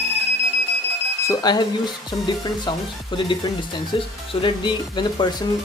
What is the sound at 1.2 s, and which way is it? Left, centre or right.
Speech, centre.